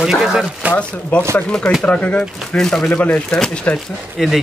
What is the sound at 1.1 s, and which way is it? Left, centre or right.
Speech, left.